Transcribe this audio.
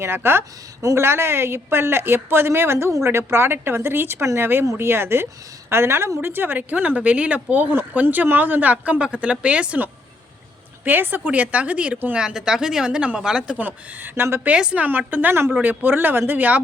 பார்த்தீங்கன்னாக்கா உங்களால் இப்போ இல்லை எப்போதுமே வந்து உங்களுடைய ப்ராடக்டை வந்து ரீச் பண்ணவே முடியாது. அதனால் முடிஞ்ச வரைக்கும் நம்ம வெளியில் போகணும். கொஞ்சமாவது வந்து அக்கம் பக்கத்தில் பேசணும். பேசக்கூடிய தகுதி இருக்குங்க. அந்த தகுதியை வந்து நம்ம வளர்த்துக்கணும். நம்ம பேசினா மட்டும்தான் நம்மளுடைய பொருளை வந்து வியாபாரம்.